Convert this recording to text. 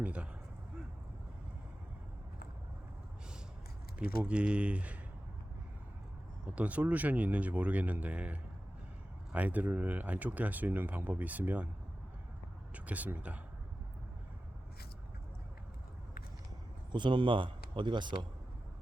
입니다. 비복이 어떤 솔루션이 있는지 모르겠는데 아이들을 안 쫓게 할 수 있는 방법이 있으면 좋겠습니다. 고순 엄마 어디 갔어?